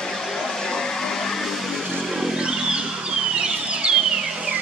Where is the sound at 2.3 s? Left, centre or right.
Centre.